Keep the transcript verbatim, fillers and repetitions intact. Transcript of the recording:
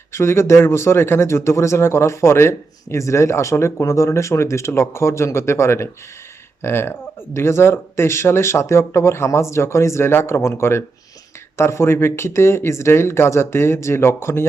সুদীর্ঘ দেড় বছর এখানে যুদ্ধ পরিচালনা করার পরে ইসরায়েল আসলে কোনো ধরনের সুনির্দিষ্ট লক্ষ্য অর্জন করতে পারেনি। দুই হাজার তেইশ সালের সাতই অক্টোবর হামাস যখন ইসরায়েলে আক্রমণ করে, তার পরিপ্রেক্ষিতে ইসরায়েল গাজাতে যে লক্ষ্য নিয়ে।